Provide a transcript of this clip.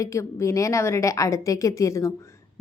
വിനയൻ അവരുടെ അടുത്തേക്ക് എത്തിയിരുന്നു.